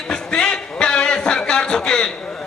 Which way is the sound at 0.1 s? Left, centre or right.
Centre.